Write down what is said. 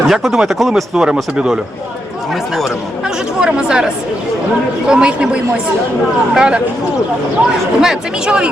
Як ви думаєте, коли ми створимо собі долю? Ми створимо. Ми вже творимо зараз, коли ми їх не боїмося. Правда? Це мій чоловік.